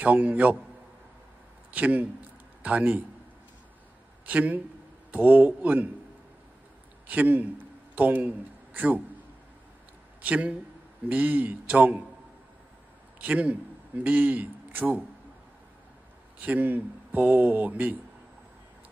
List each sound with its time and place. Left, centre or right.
0.0 s speech: centre
1.7 s speech: centre
4.3 s speech: centre
7.1 s a man's voice: right
10.2 s speech: centre
13.2 s a man's voice: centre
16.3 s speech: right